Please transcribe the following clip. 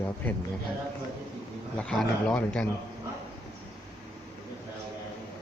อเพ่นนะครับ ราคา100เหมือนกัน